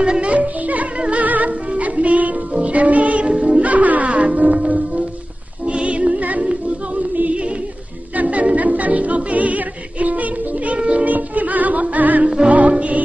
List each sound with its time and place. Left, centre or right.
0.0 s music: right
11.1 s music: right